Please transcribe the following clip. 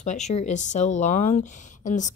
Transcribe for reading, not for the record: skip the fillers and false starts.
Sweatshirt is so long and the